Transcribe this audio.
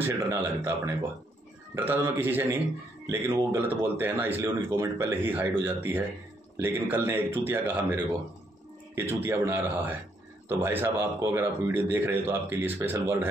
से डरना लगता अपने को। डरता तो मैं किसी से नहीं, लेकिन वो गलत बोलते हैं ना, इसलिए उनकी कमेंट पहले ही हाइड हो जाती है। लेकिन कल ने एक चूतिया कहा मेरे को, ये चूतिया बना रहा है। तो भाई साहब, आपको अगर आप वीडियो देख रहे हो तो आपके लिए स्पेशल वर्ड है।